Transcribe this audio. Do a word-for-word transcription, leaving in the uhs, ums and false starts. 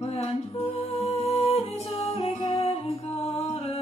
When the rain is only getting colder.